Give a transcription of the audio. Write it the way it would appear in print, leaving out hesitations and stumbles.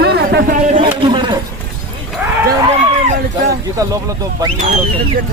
రథసారథులు ఐదుగురు. గీత లోపల.